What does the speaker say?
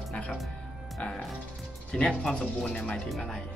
นะครับ ทีเนี้ยความสมบูรณ์เนี่ยหมายถึงอะไร